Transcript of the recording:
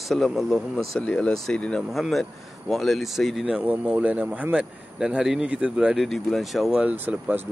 Allahumma salli ala Sayyidina Muhammad wa ala ali Sayyidina wa Maulana Muhammad. Dan hari ini kita berada di bulan Syawal selepas.